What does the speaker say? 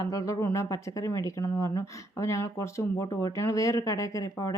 പന്തളത്തോട്ട് കൊണ്ടുപോകാൻ പച്ചക്കറി മേടിക്കണം എന്ന് പറഞ്ഞു. അപ്പോൾ ഞങ്ങൾ കുറച്ച് മുമ്പോട്ട് പോയിട്ട് ഞങ്ങൾ വേറൊരു കടയിൽ കയറിയപ്പോൾ അവിടെ.